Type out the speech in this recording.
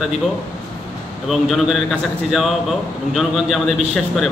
দিব এবং জনগণের কাছাকাছি যাওয়া এবং জনগণ যে আমাদের বিশ্বাস করে।